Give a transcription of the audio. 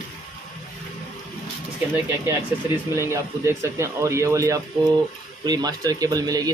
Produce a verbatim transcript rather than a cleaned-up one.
इसके अंदर क्या क्या एक्सेसरीज मिलेंगे आपको देख सकते हैं। और ये वाली आपको पूरी मास्टर केबल मिलेगी।